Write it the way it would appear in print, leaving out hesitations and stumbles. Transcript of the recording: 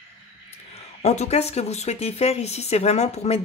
En tout cas, ce que vous souhaitez faire ici, c'est vraiment pour mettre